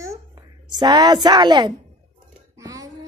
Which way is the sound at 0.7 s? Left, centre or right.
Centre.